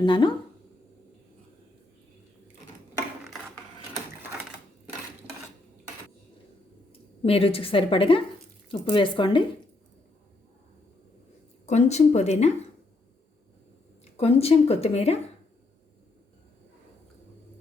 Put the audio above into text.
మీ రుచికి సరిపడగా ఉప్పు వేసుకోండి. కొంచెం పుదీనా, కొంచెం కొత్తిమీర.